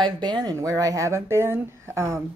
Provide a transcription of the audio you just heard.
I've been and where I haven't been.